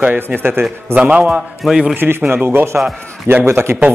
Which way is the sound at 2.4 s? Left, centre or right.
Right.